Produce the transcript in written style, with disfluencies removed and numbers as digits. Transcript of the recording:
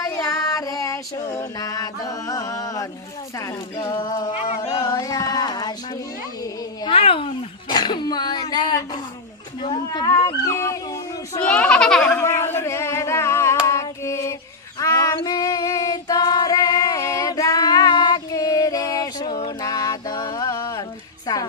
রে সোনাদন সানগরয়াসিয়া। ডাকি আমি তোরে ডাকি রে সোনাদন।